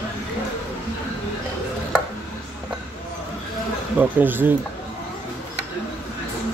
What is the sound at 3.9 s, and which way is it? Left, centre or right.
Speech, centre.